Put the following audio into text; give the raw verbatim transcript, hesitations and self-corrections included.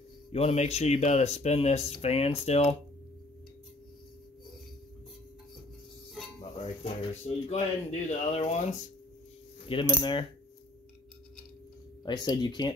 You wanna make sure you better spin this fan still. About right there. So you go ahead and do the other ones. Get them in there. Like I said, you can't.